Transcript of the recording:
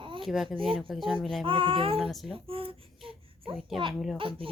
কিবা কিবি এনেকুৱা কিছুমান মিলাই মেলি ভিডিঅ' বনোৱা নাছিলোঁ। তো এতিয়া ভাবিলোঁ অকণ ভিডিঅ'।